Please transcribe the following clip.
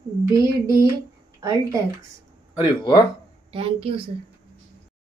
BD Altex. अरे वाह। Thank you sir.